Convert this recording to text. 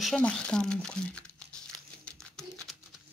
Маҳкам мекунем.